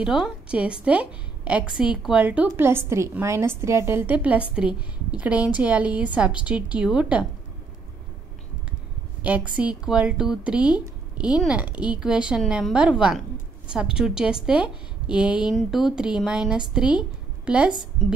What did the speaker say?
0 చేస్తే x equal to plus 3, minus 3 అటు వెళ్తే ప్లస్ 3. ఇక్కడ ఏం చేయాలి? Substitute x equal to 3 in equation number 1. Substitute చేస్తే a into 3 minus 3 plus.